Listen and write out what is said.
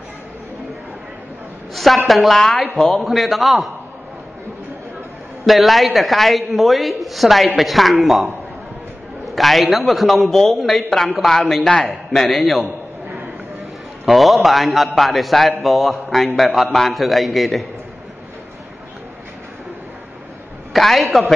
សត្វទាំងឡាយព្រមគ្នាទាំងអស់ ដែលឡែកតែក្អែកមួយស្រែកប្រឆាំងមក ក្អែកហ្នឹងវាក្នុងវងនៃ5ក្បាលមិញដែរ មែនទេញោម? អូ បើអញអត់បដិសេធ បើអញបែបអត់បានធ្វើអីគេទេ។ ក្អែកក៏